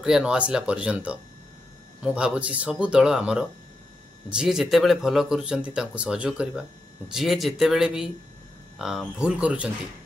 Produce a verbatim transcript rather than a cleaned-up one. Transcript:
ପ୍ରକ୍ରିୟା ନ ଆସିଲା ପର୍ଯ୍ୟନ୍ତ ମୁଁ ଭାବୁଛି ସବୁ ଦଳ ଆମର ଯିଏ ଯେତେବେଳେ ଭଲ କରୁଛନ୍ତି ତାଙ୍କୁ ସହଯୋଗ କରିବା, ଯିଏ ଯେତେବେଳେ ବି ଭୁଲ କରୁଛନ୍ତି।